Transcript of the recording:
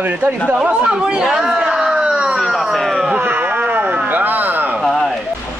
べれたり、普段はする。すいません。はい。